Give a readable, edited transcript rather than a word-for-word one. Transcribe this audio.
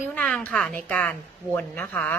นิ้วนางค่ะในการวนนะคะ